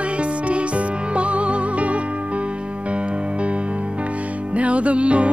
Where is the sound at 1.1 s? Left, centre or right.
Right.